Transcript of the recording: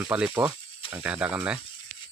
Palepo, tangte hadak an le.